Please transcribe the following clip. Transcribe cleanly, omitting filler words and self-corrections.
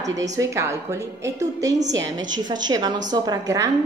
Dei suoi calcoli e tutte insieme ci facevano sopra grandi.